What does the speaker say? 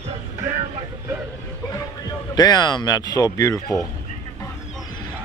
Damn, that's so beautiful.